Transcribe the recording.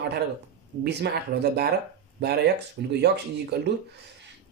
18, 20मा 8 घटाउँदा 12, 12 x भनेको x is equal to.